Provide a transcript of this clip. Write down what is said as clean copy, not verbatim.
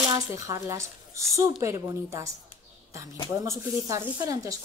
Dejarlas súper bonitas. También podemos utilizar diferentes